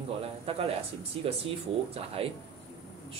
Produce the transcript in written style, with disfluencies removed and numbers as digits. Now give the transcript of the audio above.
個咧？德加尼亞禪師嘅師傅就係。